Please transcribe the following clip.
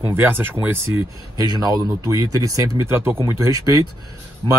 Conversas com esse Reginaldo no Twitter, ele sempre me tratou com muito respeito.